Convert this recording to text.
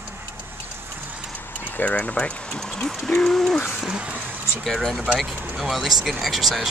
You guy riding a bike? See guy riding a bike? Oh, well, at least he's getting exercise.